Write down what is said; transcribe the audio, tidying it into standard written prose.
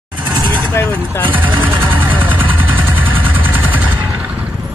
Sige tayo.